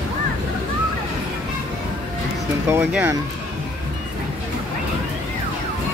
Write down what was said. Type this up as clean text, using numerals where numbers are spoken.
It's gonna go again.